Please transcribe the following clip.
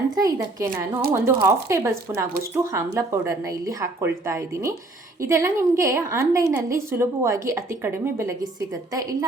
ನಂತರ ಇದಕ್ಕೆ ನಾನು ಒಂದು half table spoon ಆಗುವಷ್ಟು ಆಮ್ಲ ಪೌಡರ್ನ ಇಲ್ಲಿ ಹಾಕ್ಕೊಳ್ತಾ ಇದ್ದೀನಿ. ಇದೆಲ್ಲ ನಿಮಗೆ ಆನ್ಲೈನಲ್ಲಿ ಸುಲಭವಾಗಿ ಅತಿ ಕಡಿಮೆ ಬೆಲೆಗೆ ಸಿಗುತ್ತೆ. ಇಲ್ಲ.